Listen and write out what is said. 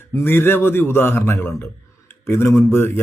നിരവധി ഉദാഹരണങ്ങളുണ്ട്. ഇതിനു മുൻപ്.